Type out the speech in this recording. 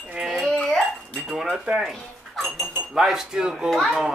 And we doing our thing. Life still goes on.